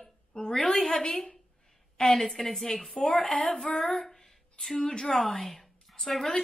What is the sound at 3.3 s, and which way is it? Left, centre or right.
Speech, left.